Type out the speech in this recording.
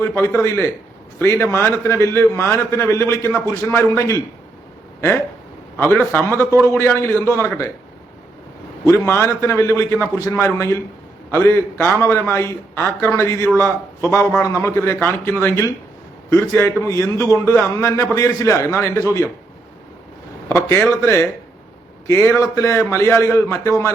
ഒരു പവിത്രതയില്ലേ? സ്ത്രീന്റെ മാനത്തിനെ വെല്ലുവിളിക്കുന്ന പുരുഷന്മാരുണ്ടെങ്കിൽ അവരുടെ സമ്മതത്തോടു കൂടിയാണെങ്കിൽ എന്തോ നടക്കട്ടെ. ഒരു മാനത്തിനെ വെല്ലുവിളിക്കുന്ന പുരുഷന്മാരുണ്ടെങ്കിൽ അവര് കാമപരമായി ആക്രമണ രീതിയിലുള്ള സ്വഭാവമാണ് നമ്മൾക്കെതിരെ കാണിക്കുന്നതെങ്കിൽ തീർച്ചയായിട്ടും എന്തുകൊണ്ട് അന്ന് തന്നെ പ്രതികരിച്ചില്ല എന്നാണ് എന്റെ ചോദ്യം. അപ്പൊ കേരളത്തിലെ മലയാളികൾ മറ്റവന്മാർ.